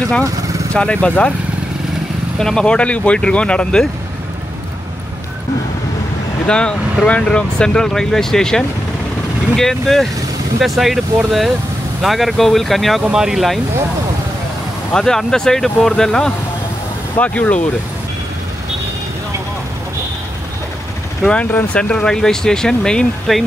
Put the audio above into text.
இதுதான் சாலை பஜார். இப்போ நம்ம ஹோட்டலுக்கு போயிட்டுருக்கோம் நடந்து. இதுதான் திருவாண்ட்ரம் central railway station. இங்கேருந்து இந்த சைடு போகிறது நாகர்கோவில் கன்னியாகுமரி லைன். அது அந்த சைடு போகிறதெல்லாம் பாக்கி உள்ள ஊர். Trivandrum central railway station main train.